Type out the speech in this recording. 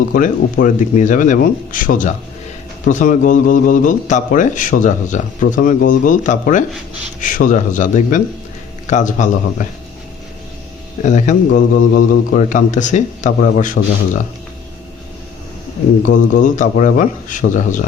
করে উপরের দিক নিয়ে যাবেন এবং সোজা। প্রথমে গোল গোল গোল গোল, তারপরে সোজা সোজা, প্রথমে গোল গোল, তারপরে সোজা সোজা, দেখবেন কাজ ভালো হবে। দেখেন গোল গোল গোল গোল করে টানতেছি, তারপরে আবার সোজা সোজা, গোল গোল, তারপরে আবার সোজা সোজা।